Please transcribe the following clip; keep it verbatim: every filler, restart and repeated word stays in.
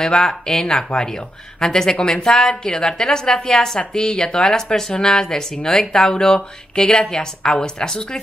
Nueva en Acuario. Antes de comenzar, quiero darte las gracias a ti y a todas las personas del signo de Tauro que gracias a vuestra suscripción